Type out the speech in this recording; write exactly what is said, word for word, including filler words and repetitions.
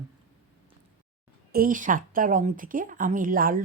এই সাতটা রং থেকে আমি লাল।